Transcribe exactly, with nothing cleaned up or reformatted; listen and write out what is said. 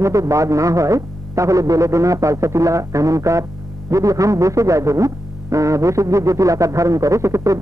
মতো বার না হয় তাহলে বেলেডোনা, পালসাটিলা, এমন কাপ। যদি হাম বসে যায়, ধরুন বসে গিয়ে জটিল আকার ধারণ করে, সেক্ষেত্রে।